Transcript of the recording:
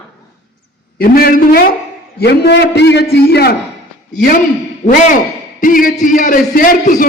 என்ன எழுதுவோம்? MOTHER. MOTHER சேர்த்து.